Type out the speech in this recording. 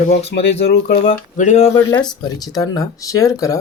बॉक्समध्ये जरूर कळवा. व्हिडिओ आवडल्यास परिचितांना शेअर करा.